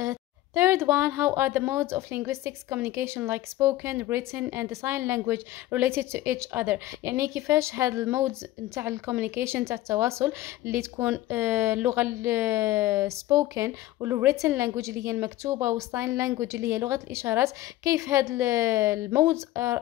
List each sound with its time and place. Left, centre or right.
0.6 s a woman's voice: right
4.4 s a woman's voice: right
4.6 s a woman's voice: right
7.1 s a woman's voice: right
13.7 s a woman's voice: right
17.8 s a woman's voice: right